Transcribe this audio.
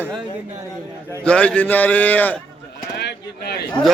Jay Girnari.